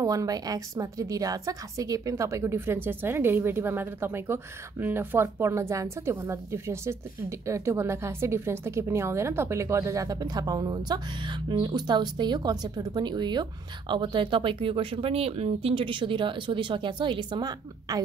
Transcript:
1 by x मात्रै दिइरहेको छ। खासै केही पनि तपाईँको डिफ्रेन्सेस छैन। डेरिभेटिभमा मात्र तपाईँको फरक पर्न जान्छ। त्योभन्दा खासै डिफ्रेन्स त केही पनि आउँदैन। तपाईँले गर्दा जाँदा पनि थाहा पाउनुहुन्छ। उस्ता उस्तै हो, कन्सेप्टहरू पनि उयो हो। अब त तपाईँको यो क्वेसन पनि तिनचोटि सोधिसकेको छ अहिलेसम्म। आयो।